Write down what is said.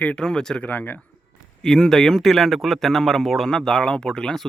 ஹீட்டரும் வச்சுருக்கிறாங்க. இந்த எம்டி லேண்டுக்குள்ளே தென்னை மரம் போடணும்னா தாராளமாக போட்டுக்கலாம்.